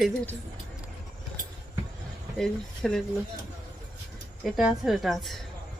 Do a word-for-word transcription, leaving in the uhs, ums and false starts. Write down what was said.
এই যে এটা, এই যে ছেলেগুলো, এটা আছে, এটা আছে।